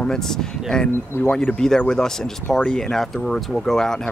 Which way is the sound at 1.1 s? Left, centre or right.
Left.